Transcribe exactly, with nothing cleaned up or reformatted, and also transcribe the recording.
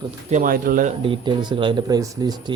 കൃത്യമായിട്ടുള്ള ഡീറ്റെയിൽസുകൾ, അതിന്റെ price list.